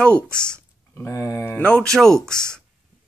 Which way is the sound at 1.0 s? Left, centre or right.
Left.